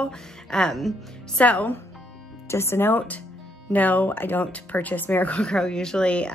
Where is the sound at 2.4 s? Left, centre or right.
Left.